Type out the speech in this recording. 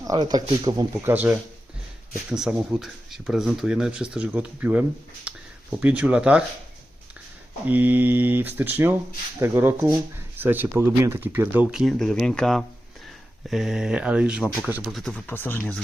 Ale tak tylko Wam pokażę, jak ten samochód się prezentuje. Najlepsze jest to, że go odkupiłem po 5 latach i w styczniu tego roku, słuchajcie, porobiłem takie pierdołki, drewienka, ale już Wam pokażę, bo to wyposażenie.